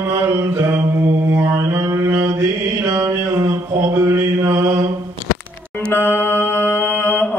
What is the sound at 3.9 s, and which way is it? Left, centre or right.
Mantra, right.